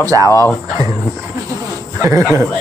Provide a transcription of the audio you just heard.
Xào không?